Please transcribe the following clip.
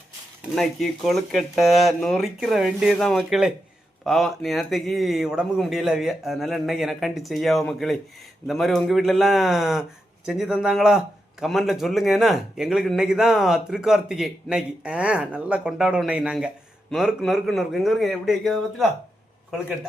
இன்னைக்கு கொழுக்கட்டை நொறுக்கிற வேண்டியதுதான் மக்களே. பாவம் நேற்றுக்கு உடம்புக்கு முடியல அவிய, அதனால இன்னைக்கு எனக்காண்டி செய்யாவ மக்களே. இந்த மாதிரி உங்கள் வீட்டிலலாம் செஞ்சு தந்தாங்களா கமெண்டில் சொல்லுங்க. ஏன்னா எங்களுக்கு இன்னைக்கு தான் திருக்கார்த்திகை. இன்னைக்கு நல்லா கொண்டாடுவோம் இன்னைக்கு நாங்கள். நொறுக்கு நொறுக்கு நொறுக்கு. எங்க எப்படி வைக்கிறத பற்றிலா கொழுக்கட்டை.